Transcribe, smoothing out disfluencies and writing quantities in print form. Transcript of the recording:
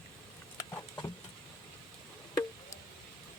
(no speech)